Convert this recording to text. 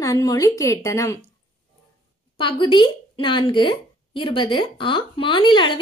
நன்மொழி கேட்டனம். பகுதி 4 20 ஆ. மாநில அளவில்.